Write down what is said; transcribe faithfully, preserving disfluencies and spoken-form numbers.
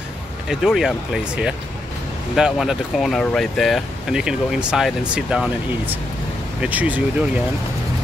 A durian place here. That one at the corner right there. And you can go inside and sit down and eat. You choose your durian.